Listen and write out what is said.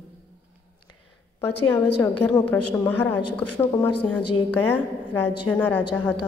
પછી આવે છે 11મો પ્રશ્ન, મહારાજ કૃષ્ણકુમાર સિંહજીએ કયા રાજ્યના રાજા હતા?